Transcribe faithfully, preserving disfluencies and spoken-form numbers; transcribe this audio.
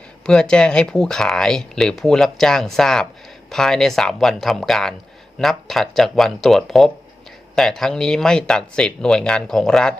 เพื่อแจ้งให้ผู้ขายหรือผู้รับจ้างทราบภายใน สาม วันทำการ นับถัดจากวันตรวจพบ แต่ทั้งนี้ไม่ตัดสิทธิ์หน่วยงานของรัฐ